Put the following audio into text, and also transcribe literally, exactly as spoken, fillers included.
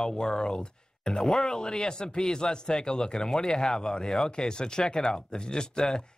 World. In the world of the S and Ps, let's take a look at them. What do you have out here? Okay, so check it out. If you just uh,